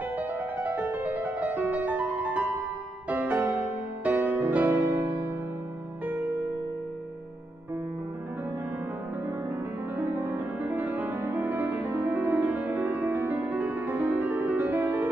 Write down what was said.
(no speech)